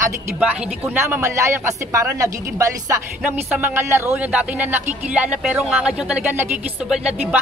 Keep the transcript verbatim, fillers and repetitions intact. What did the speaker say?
Adik, diba? Hindi ko na mamalayan kasi para nagiging balisa na sa mga laro yung dati na nakikilala, pero nga ngayon talaga nagiging sugal na, diba?